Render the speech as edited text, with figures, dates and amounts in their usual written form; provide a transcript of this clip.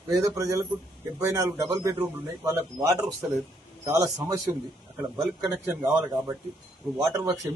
పేద ప్రజలకు 74 డబుల్ బెడ్రూమ్లు ఉన్నాయి, వాళ్ళకు వాటర్ వస్తలేదు, చాలా సమస్య ఉంది. అక్కడ బల్క్ కనెక్షన్ కావాలి కాబట్టి ఇప్పుడు వాటర్ వర్క్స్.